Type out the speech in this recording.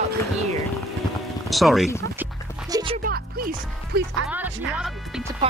The year. Sorry. Teacher bot, please, please. I want pizza.